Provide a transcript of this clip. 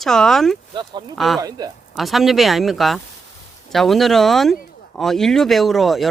천. 나 삼류배우 아닌데. 아, 삼류배우 아닙니까? 자, 오늘은 인류배우로.